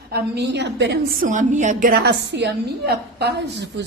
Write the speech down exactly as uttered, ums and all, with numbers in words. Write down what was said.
A minha bênção, a minha graça e a minha paz vos